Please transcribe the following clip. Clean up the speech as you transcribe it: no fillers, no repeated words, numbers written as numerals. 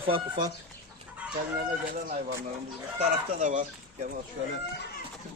Ufak ufak kendilerine gelen hayvanlarımız. Bu tarafta da var. Kemal şöyle.